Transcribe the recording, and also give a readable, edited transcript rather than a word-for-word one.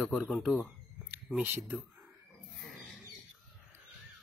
కోరుకుంటూ మీ సిద్ధు.